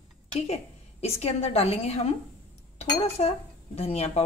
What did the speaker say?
ठीक है, इसके अंदर डालेंगे हम थोड़ा सा धनिया पाउडर।